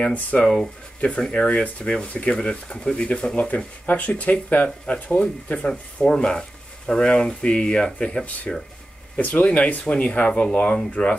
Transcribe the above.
Handsew different areas to be able to give it a completely different look and actually take that a totally different format around the hips here. It's really nice when you have a long dress.